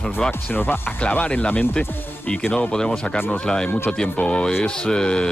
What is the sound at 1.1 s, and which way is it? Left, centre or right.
Speech, left.